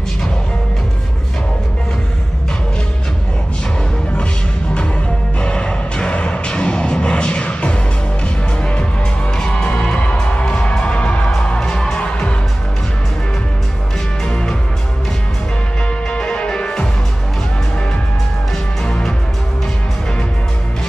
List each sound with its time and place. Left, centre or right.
5.4 s music: left
9.4 s music: centre
11.6 s music: centre
12.0 s music: left
14.2 s music: centre
16.1 s music: left